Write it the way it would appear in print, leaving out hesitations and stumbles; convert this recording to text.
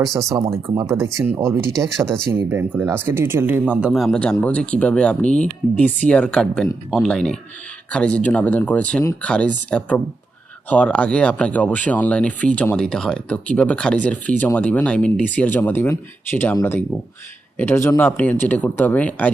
আসসালামু আলাইকুম, আপনারা দেখছেন অলবিডি টেক, সাথে আছি আমি ইব্রাহিম খলিল। আজকের টিউটোরিয়ালটির মাধ্যমে আমরা জানবো যে কিভাবে আপনি ডিসিআর কাটবেন অনলাইনে। খারিজের জন্য আবেদন করেছেন, খারিজ অ্যাপ্রুভ হওয়ার আগে আপনাকে অবশ্যই অনলাইনে ফি জমা দিতে হয়। তো কিভাবে খারিজের ফি জমা দিবেন, I mean DCR জমা দিবেন, সেটা আমরা দেখব। এটার জন্য আপনি যেটা করতে হবে,